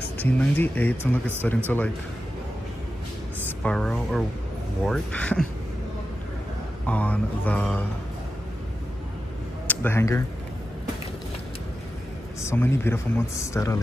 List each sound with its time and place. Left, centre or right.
0.2 s speech: centre
3.4 s speech: centre
6.9 s speech: centre
9.7 s speech: centre
12.4 s speech: centre